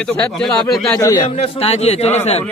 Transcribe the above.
સાહેબ, ચલો આપણે ત્યાં જઈએ, ત્યાં જઈએ, ચલો સાહેબ.